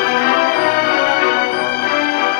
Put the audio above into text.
(no speech)